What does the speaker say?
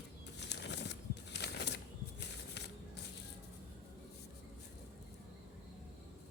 (no speech)